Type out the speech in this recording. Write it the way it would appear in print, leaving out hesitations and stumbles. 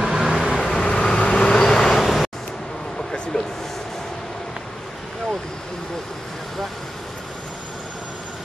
Пока зеленый. Я вот.